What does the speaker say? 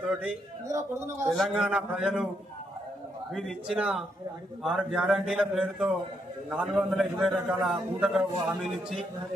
తోటి తెలంగాణ ప్రజలు వీరు ఇచ్చిన 6 గ్యారంటీల పేరుతో 420 రకాల బూటకపు హామీలు ఇచ్చి.